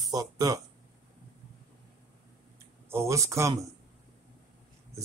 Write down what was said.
Fucked up. Oh, it's coming.